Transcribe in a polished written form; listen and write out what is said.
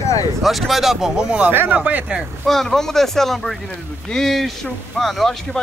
Eu acho que vai dar bom, vamos lá, vamos lá. Fé no Pai Eterno. Mano, vamos descer a Lamborghini ali do guincho. Mano, eu acho que vai